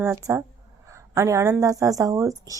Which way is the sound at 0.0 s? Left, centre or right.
Right.